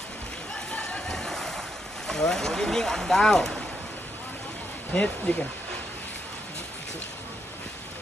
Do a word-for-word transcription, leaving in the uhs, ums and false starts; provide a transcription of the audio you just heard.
Alright. Leaning and down. Head you can.